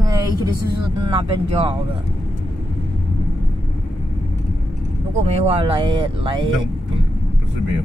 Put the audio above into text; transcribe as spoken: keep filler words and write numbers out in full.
一起的叔叔那边就好了。如果没话来来。那不不是没有。